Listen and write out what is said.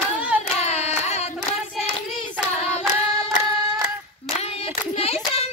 रात मर्स्याङ्ग्री सलल। माया तिमीलाई।